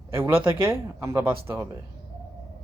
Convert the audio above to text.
এগুলা থেকে আমরা বাঁচতে হবে।